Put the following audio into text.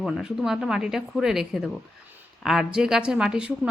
না, শুধুমাত্র মাটিটা খুঁড়ে রেখে দেবো। আর যে গাছের মাটি শুকনো